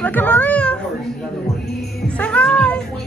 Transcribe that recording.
Look at Maria. Say hi.